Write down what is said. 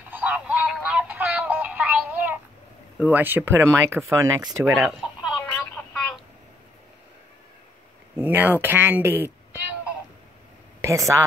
Children, no candy for you. Ooh, I should put a microphone next to it up. No candy. Piss off.